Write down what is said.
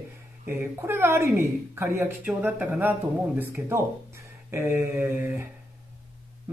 これがある意味刈谷基調だったかなと思うんですけど、